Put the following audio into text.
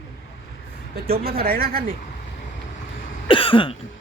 ไปจบมาเท่าไหร่นะขั้นนี่